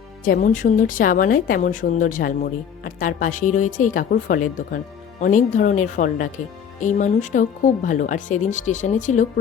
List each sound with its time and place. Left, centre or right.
0.3 s a woman's voice: left